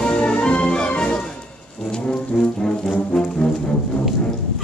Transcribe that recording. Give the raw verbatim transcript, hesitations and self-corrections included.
(no speech)